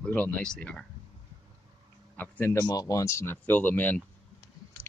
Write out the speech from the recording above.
Look at how nice they are. I've thinned them out once and I filled them in.